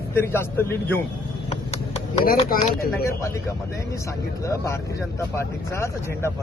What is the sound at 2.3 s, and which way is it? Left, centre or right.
Speech, left.